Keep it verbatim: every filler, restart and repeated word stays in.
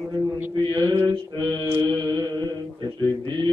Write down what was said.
Mântuiește pe cei.